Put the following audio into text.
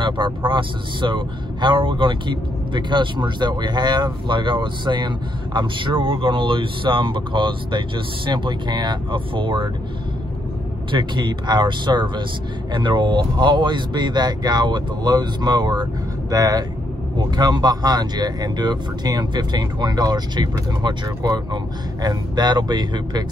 Up our prices. So how are we going to keep the customers that we have? Like I was saying, I'm sure we're going to lose some because they just simply can't afford to keep our service. And there will always be that guy with the Lowe's mower that will come behind you and do it for $10, $15, $20 cheaper than what you're quoting them, and that'll be who picks